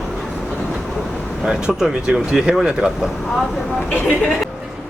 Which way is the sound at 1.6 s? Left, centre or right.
Centre.